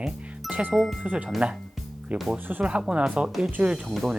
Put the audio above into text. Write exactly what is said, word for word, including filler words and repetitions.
최소 수술 전날 그리고 수술하고 나서 일주일 정도는.